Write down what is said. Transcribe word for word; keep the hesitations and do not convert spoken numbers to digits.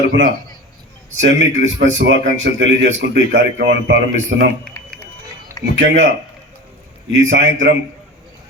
తరపున semi Christmas శుభాకాంక్షలు తెలియజేసుకుంటూ ఈ కార్యక్రమాన్ని ప్రారంభిస్తున్నాం. ముఖ్యంగా ఈ సాయంత్రం.